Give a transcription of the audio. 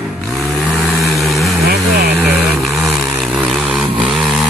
Работает.